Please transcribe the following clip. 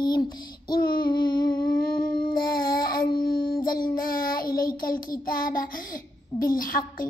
إنا أنزلنا إليك الكتاب بالحق.